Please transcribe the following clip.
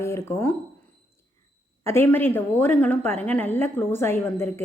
இருக்கும். அதே மாதிரி இந்த ஓரங்களும் பாருங்கள், நல்லா க்ளோஸ் ஆகி வந்திருக்கு.